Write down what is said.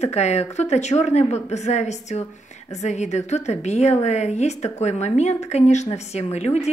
Такая, кто-то черной завистью завидует, кто-то белой. Есть такой момент, конечно, все мы люди.